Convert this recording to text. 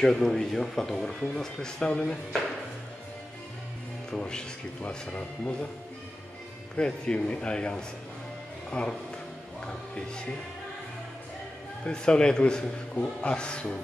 Еще одно видео. Фотографы у нас представлены. Творческий класс «Артмуза». Креативный альянс «Арт Конфессия». Представляет выставку «Асу.